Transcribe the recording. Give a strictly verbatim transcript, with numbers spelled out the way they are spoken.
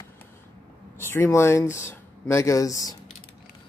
Streamlines, Megas.